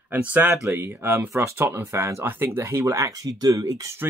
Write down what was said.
And sadly, for us Tottenham fans, I think that he will actually do extremely